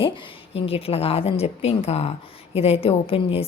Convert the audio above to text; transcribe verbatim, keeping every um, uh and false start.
ఇంక ఇట్లా కాదని చెప్పి ఇంకా ఇదైతే ఓపెన్ చేసి.